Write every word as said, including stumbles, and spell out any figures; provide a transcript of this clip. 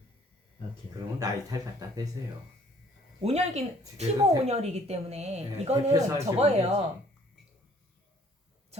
이렇게. 그러면 라이터를 갖다 대세요. 온열기 피부 집에서 대- 온열이기 때문에 네, 이거는 데펴서 하시면 저거예요. 되지.